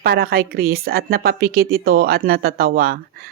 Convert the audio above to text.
Para kay Chris at napapikit ito at natatawa.